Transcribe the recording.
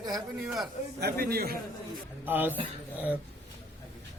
Happy New Year. Happy New Year. आज।